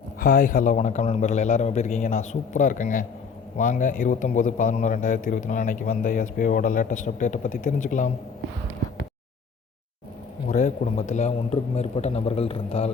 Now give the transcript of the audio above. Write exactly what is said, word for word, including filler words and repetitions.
Hi, hello, வணக்கம் நண்பர்கள். எல்லோரும் எப்படி இருக்கீங்க? நான் சூப்பராக இருக்கேங்க. வாங்க, இருபத்தொம்போது பதினொன்று ரெண்டாயிரத்தி இருபத்தி நாலு அன்றைக்கி வந்த எஸ்பிஐயோட லேட்டஸ்ட் அப்டேட்டை பற்றி தெரிஞ்சுக்கலாம். ஒரே குடும்பத்தில் ஒன்றுக்கு மேற்பட்ட நபர்கள் இருந்தால்.